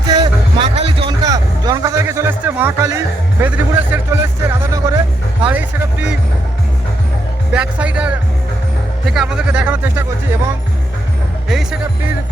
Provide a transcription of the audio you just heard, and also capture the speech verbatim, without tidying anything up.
মা কালী জনকা, জনকা থেকে চলে এসছে মা কালী। মেদিনীপুরের সেট চলে এসছে রাধানগরে। আর এই সেট আপটি ব্যাক সাইডের থেকে আপনাদেরকে দেখানোর চেষ্টা করছি এবং এই সেট আপটির।